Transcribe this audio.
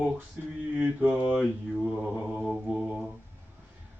Світа ява.